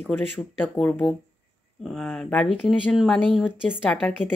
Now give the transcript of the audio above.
করে শ্যুটটা করব। আর barbecue nation মানেই হচ্ছে স্টার্টার খেতে।